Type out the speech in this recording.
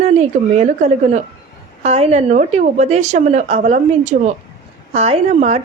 నీకు మేలు కలుగును. ఆయన నోటి ఉపదేశమును అవలంబించుము. ఆయన మాట.